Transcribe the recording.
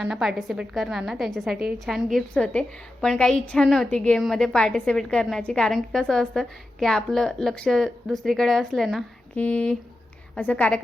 Participate करणार ना, त्यांच्यासाठी छान गिफ्ट्स होते. पण काही इच्छा नव्हती गेममध्ये पार्टिसिपेट करण्याची, कारण की कसं असतं की आपलं लक्ष दुसरीकडे असलं ना की असं कार्यक्रम.